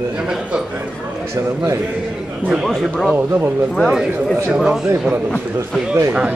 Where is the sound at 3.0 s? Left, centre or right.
Right.